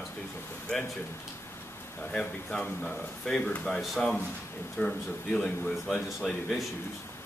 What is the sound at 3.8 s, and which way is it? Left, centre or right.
Speech, centre.